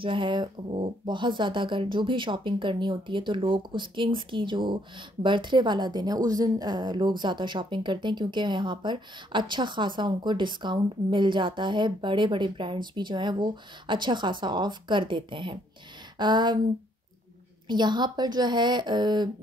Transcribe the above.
जो है वो बहुत ज़्यादा अगर जो भी शॉपिंग करनी होती है तो लोग उस किंग्स की जो बर्थडे वाला दिन है उस दिन लोग ज़्यादा शॉपिंग करते हैं, क्योंकि यहाँ पर अच्छा खासा उनको डिस्काउंट मिल जाता है। बड़े बड़े ब्रांड्स भी जो हैं वो अच्छा खासा ऑफ कर देते हैं। यहाँ पर जो है।